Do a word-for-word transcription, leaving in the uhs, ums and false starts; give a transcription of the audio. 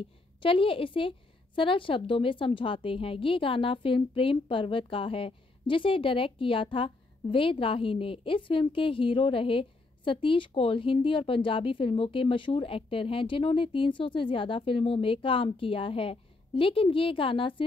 चलिए इसे सरल शब्दों में समझाते हैं। ये गाना फिल्म प्रेम पर्वत का है, जिसे डायरेक्ट किया था वेद राही ने। इस फिल्म के हीरो रहे सतीश कौल हिंदी और पंजाबी फिल्मों के मशहूर एक्टर हैं, जिन्होंने तीन सौ से ज़्यादा फिल्मों में काम किया है। लेकिन ये गाना सिर्फ।